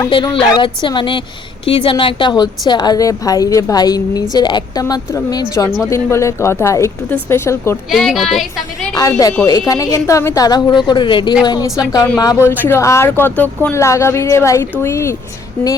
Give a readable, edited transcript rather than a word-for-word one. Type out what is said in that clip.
টেলুন লাগাচ্ছে, মানে কি যেন একটা হচ্ছে। আরে ভাই রে ভাই, নিজের একটা মাত্র মেয়ের জন্মদিন বলে কথা, একটু তো স্পেশাল করতেই হবে। আর দেখো এখানে কিন্তু আমি তাড়াহুড়ো করে রেডি হয়ে নিয়েছিলাম, কারণ মা বলছিল আর কতক্ষণ লাগাবি রে ভাই তুই, নে।